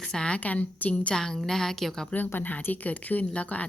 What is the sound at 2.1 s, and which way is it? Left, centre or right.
Speech, left.